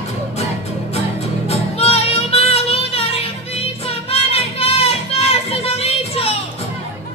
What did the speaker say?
Moju malu udario fićo, pa ne kaže šta se zaličio.